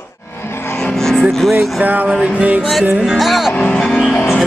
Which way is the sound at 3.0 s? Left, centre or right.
Centre.